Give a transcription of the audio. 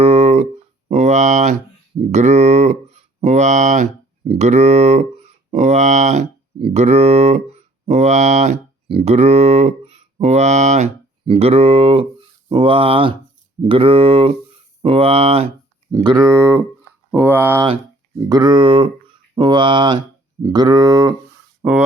Waheguru, Waheguru, Waheguru, Waheguru, Waheguru, Waheguru, Waheguru, Waheguru, Waheguru.